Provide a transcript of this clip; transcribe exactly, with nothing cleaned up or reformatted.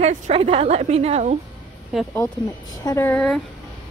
Guys, try that, let me know. We have ultimate cheddar.